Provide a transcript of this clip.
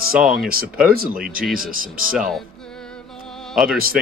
Song is supposedly Jesus himself. Others think